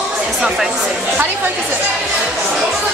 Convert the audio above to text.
It's not focusing. How do you focus it?